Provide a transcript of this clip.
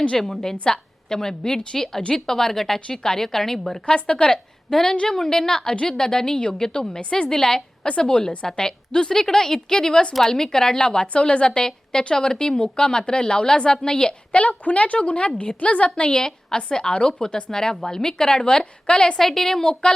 धनंजय मुंडेंचा. त्यामुळे बीडची अजित पवार गटाची कार्यकारिणी बरखास्त करत धनंजय मुंडेंना अजितदादांनी योग्य तो मेसेज दिलाय असं बोललं जात आहे. दुसरीकडे इतके दिवस वाल्मिक कराडला वाचवलं जातंय, त्याच्यावरती मोक्का मात्र लावला जात नाहीये, त्याला खुन्याच्या गुन्ह्यात घेतलं जात नाहीये असे आरोप होत असणाऱ्या वाल्मिक कराडवर काल एसआयटीने मोक्का.